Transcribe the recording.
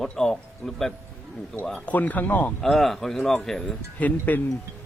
รถออกหรือแบบตัว คนข้างนอก เออ คนข้างนอกเห็น เห็นเป็น